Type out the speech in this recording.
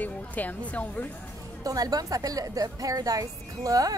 Au thème, si on veut. Ton album s'appelle The Paradise Club.